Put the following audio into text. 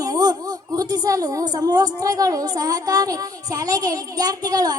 ಗುರುತಿಸಲು ಸಮವಸ್ತ್ರಗಳು ಸಹಕಾರಿ. ಶಾಲೆಗೆ ವಿದ್ಯಾರ್ಥಿಗಳು.